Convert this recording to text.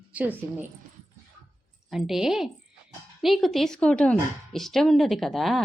చూసింది. అంటే నీకు తీసుకోవటం ఇష్టం ఉండదు కదా?